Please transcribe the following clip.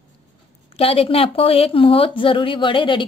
क्या देखना है आपको, एक बहुत ज़रूरी वर्ड है। रेडी।